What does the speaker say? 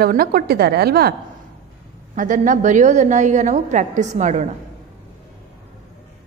ಕೊಟ್ಟಿದ್ದಾರೆ ಅಲ್ವಾ? ಅದನ್ನು ಬರೆಯೋದನ್ನು ಈಗ ನಾವು ಪ್ರಾಕ್ಟೀಸ್ ಮಾಡೋಣ.